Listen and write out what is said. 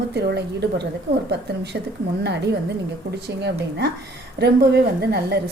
திருவிழா ஈடுபடுறதுக்கு ஒரு 10 நிமிஷத்துக்கு முன்னாடி வந்து நீங்கள் குடிச்சிங்க அப்படின்னா ரொம்பவே வந்து நல்ல.